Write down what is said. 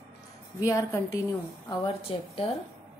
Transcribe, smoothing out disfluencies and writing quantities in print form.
We are continue our chapter.